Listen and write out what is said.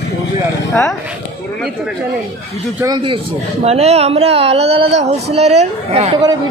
হ্যাঁ, YouTube channel. YouTube channel থেকে এসছে। মানে আমরা আলাদা আলাদা হোলসেলারের একটা করে।